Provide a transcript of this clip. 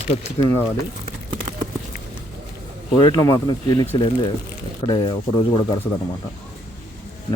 ఖచ్చితంగా కావాలి. కువైట్లో మాత్రం క్లీనిక్స్ లేనిదే ఎక్కడే ఒక రోజు కూడా గడచదు అనమాట.